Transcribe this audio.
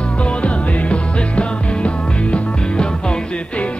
For the legal system. Compulsive.